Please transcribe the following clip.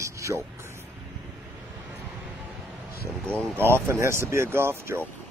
Joke. So I'm going golfing, has to be a golf joke.